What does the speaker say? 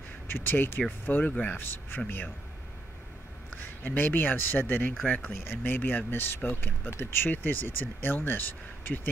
to take your photographs from you. And maybe I've said that incorrectly, and maybe I've misspoken, but the truth is it's an illness to think.